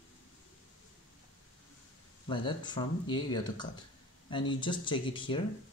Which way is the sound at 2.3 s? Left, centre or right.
Centre.